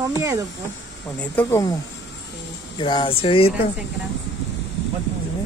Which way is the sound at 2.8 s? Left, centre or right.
Centre.